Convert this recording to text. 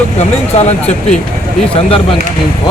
గమనించాలని చెప్పి ఈ సందర్భంగా మేము.